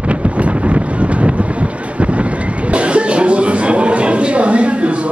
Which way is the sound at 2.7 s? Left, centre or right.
Right.